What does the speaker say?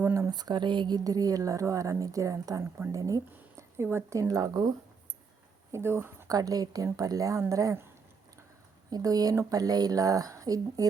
ನಮಸ್ಕಾರ, ಹೇಗಿದ್ದೀರಿ ಎಲ್ಲರೂ? ಆರಾಮಿದ್ದೀರ ಅಂತ ಅಂದ್ಕೊಂಡೀನಿ. ಇವತ್ತಿನ ಲಾಗು ಇದು ಕಡಲೆ ಹಿಟ್ಟಿನ ಪಲ್ಯ. ಅಂದರೆ ಇದು ಏನು ಪಲ್ಯ ಇಲ್ಲ, ಇದು.